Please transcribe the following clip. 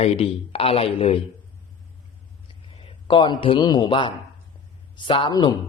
ดีอะไรเลย ก่อนถึงหมู่บ้าน สามหนุ่ม